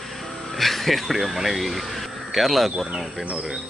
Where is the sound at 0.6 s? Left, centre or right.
Centre.